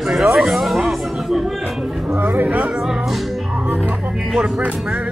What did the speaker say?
No. I'm from Port-au-Prince, man.